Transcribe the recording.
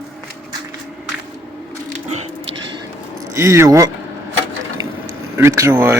І його відкриваю.